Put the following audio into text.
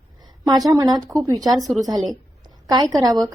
माझ्या मनात खूप विचार सुरू झाले. काय करावं?